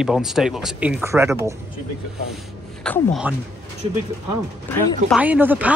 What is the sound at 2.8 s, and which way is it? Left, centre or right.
Speech, centre.